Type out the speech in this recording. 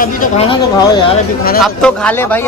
अभी तो खाना तो खाओ यार, अभी खाना अब तो खा ले भाई।